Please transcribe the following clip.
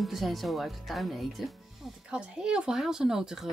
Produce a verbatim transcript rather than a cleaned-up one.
Groenten zijn zo uit de tuin eten. Want ik had heel veel hazelnoten.